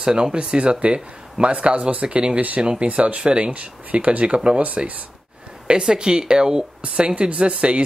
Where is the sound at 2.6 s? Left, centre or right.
Right.